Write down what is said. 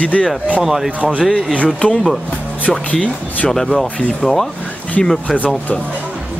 Idées à prendre à l'étranger et je tombe sur qui? Sur d'abord Philippe Morin, qui me présente.